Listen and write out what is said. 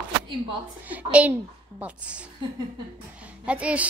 In bad. In bad. Het is.